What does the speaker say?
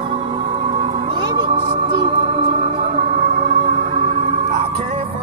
Näme içdi? I can't.